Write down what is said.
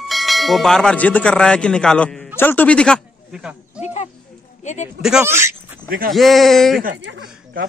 वो बार बार जिद कर रहा है कि निकालो। चल तू भी दिखा, दिखा, दिखाओ। ये।